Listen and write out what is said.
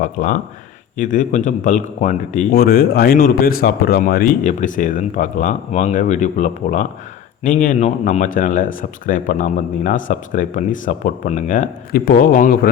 பார்க்கலாம். இது கொஞ்சம் பல்க் குவான்டிட்டி, ஒரு 500 பேர் சாப்பிட்ற மாதிரி எப்படி செய்யுதுன்னு பார்க்கலாம். வாங்க வீடியோக்குள்ளே போகலாம். நீங்கள் இன்னும் நம்ம சேனலை சப்ஸ்கிரைப் பண்ணாமல் இருந்தீங்கன்னா சப்ஸ்கிரைப் பண்ணி சப்போர்ட் பண்ணுங்கள். இப்போது வாங்க.